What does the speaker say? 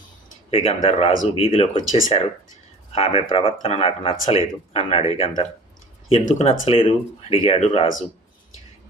యుగంధర్, రాజు వీధిలోకి వచ్చేశారు. ఆమె ప్రవర్తన నాకు నచ్చలేదు అన్నాడు యుగంధర్. ఎందుకు నచ్చలేదు అడిగాడు రాజు.